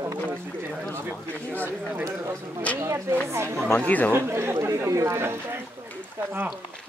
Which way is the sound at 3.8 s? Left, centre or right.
Left.